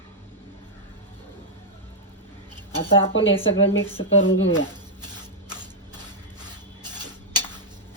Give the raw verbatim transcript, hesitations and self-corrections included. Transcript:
आता आपण हे सगळं मिक्स करून घेऊया.